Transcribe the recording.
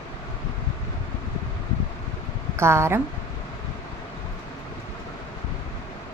కారం.